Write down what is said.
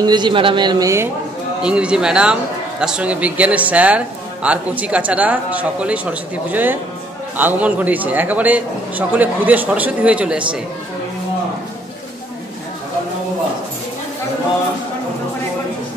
ইংরেজি ম্যাডামের মেয়ে, ইংরেজি ম্যাডাম, তার সঙ্গে বিজ্ঞানের স্যার আর কচি কাচারা সকলেই সরস্বতী পুজোয় আগমন ঘটিয়েছে। একেবারে সকলে খুদে সরস্বতী হয়ে চলে এসেছে।